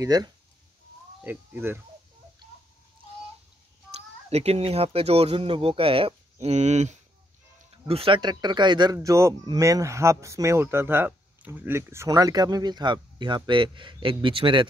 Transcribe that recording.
इधर एक इधर। लेकिन यहाँ पे जो अर्जुन नोवो का है, दूसरा ट्रैक्टर का इधर जो मेन हब्स में होता था, सोनालिका में भी था, यहाँ पे एक बीच में रहता।